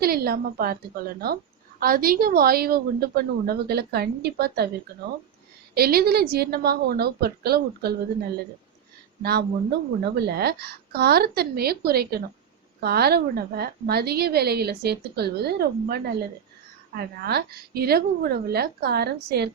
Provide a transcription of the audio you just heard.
இல்லாமல் பார்த்துக்கொள்ளணும். அதிக வாயுவை உண்டு பண்ணும் உணவுகளை கண்டிப்பாக தவிர்க்கணும். எளிதில் ஜீரணமாக உணவுப் பொருட்களை உட்கொள்வது நல்லது. நாம் உண்ணும் உணவுல காரத்தன்மையை குறைக்கணும். கார உணவை மதிய வேளையில சேர்த்துக்கொள்வது ரொம்ப நல்லது. ஆனால் இரவு உணவுல காரம் சேர்க்க.